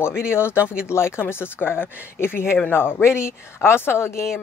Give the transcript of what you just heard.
More videos. Don't forget to like, comment, subscribe if you haven't already. Also, again,